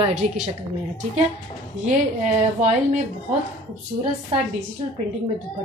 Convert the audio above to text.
Embroidery की शक्ल में है, ठीक है। ये वॉयल में बहुत खूबसूरत सा डिजिटल प्रिंटिंग में दुपट्टा।